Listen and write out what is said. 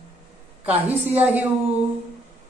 काही सियाहिऊ.